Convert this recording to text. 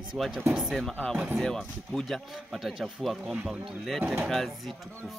Siwacha kusema wazee wakikuja watachafua compound. Lete kazi tukufu.